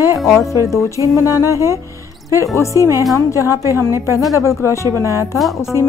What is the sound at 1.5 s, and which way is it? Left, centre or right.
Speech, right.